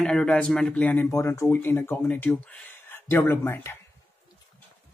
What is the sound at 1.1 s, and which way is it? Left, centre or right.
Speech, left.